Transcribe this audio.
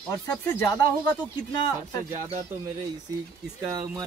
और सबसे ज्यादा होगा तो कितना? सबसे ज्यादा तो मेरे इसका उम्र।